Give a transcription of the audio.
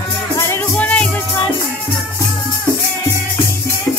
अरे रुको ना, एक बार खा लूं।